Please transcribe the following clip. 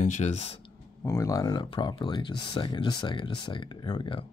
Inches when we line it up properly. Just a second, just a second, just a second. Here we go.